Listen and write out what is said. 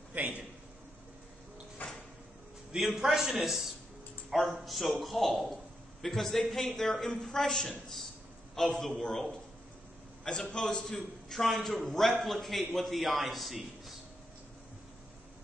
Painting. The Impressionists are so called because they paint their impressions of the world as opposed to trying to replicate what the eye sees.